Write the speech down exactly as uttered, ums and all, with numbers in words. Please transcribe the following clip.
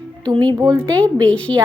তুমি বলতে বেশি।